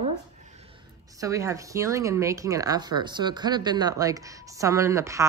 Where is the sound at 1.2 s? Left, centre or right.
Centre.